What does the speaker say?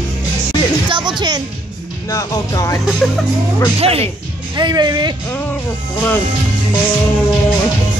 Double chin. No, oh god. Hey, hey baby.